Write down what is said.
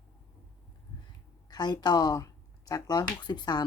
ใครต่อจาก163